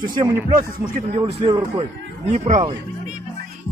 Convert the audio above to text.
Все манипуляции с мушкетом делались левой рукой, не правой.